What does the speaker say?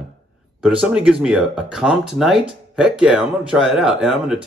But if somebody gives me a comped night, heck yeah, I'm gonna try it out. And I'm gonna